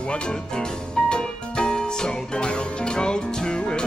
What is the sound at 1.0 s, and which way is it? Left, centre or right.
Music, left.